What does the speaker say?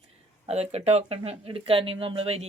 അതൊക്കെ ടോക്കൺ എടുക്കാനും നമ്മൾ വരി.